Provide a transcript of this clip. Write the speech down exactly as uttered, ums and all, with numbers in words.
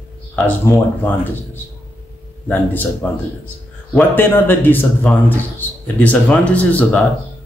has more advantages than disadvantages. What then are the disadvantages? The disadvantages are that